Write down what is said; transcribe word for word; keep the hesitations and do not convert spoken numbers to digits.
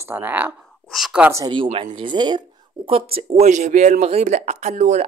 المصطنعه وشكرتها اليوم عن الجزائر وكتواجه بها المغرب لا أقل ولا.